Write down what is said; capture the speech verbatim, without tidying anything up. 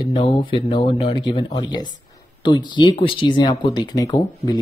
No, फिर no, not given और yes. तो ये कुछ चीजें आपको देखने को मिली।